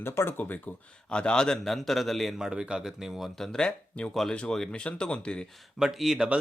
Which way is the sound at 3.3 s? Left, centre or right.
Centre.